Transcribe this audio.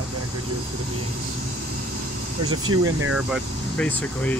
Been a good year for the beans. There's a few in there, but basically